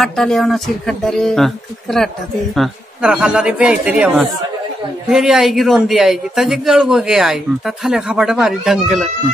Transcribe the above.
आटा ले आना सिर खड्डा रे कराटा ते। खाला रे ब्याही तेरी आओ। फिर आएगी रोंदी आएगी तजे गल गो के आई ता थले खबड़ मारी जंगल।